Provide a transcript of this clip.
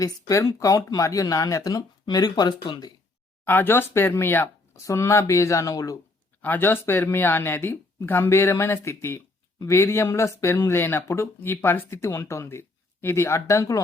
ఇది sperm count మరియు నాణ్యతను మెరుగుపరుస్తుంది. అజోస్పెర్మియా, 0 బీజాణువులు. అజోస్పెర్మియా అనేది గంభీరమైన స్థితి. వీర్యంలో స్పెర్మ్ లేనప్పుడు ఈ పరిస్థితి ఉంటుంది. ఇది అడ్డంకులు.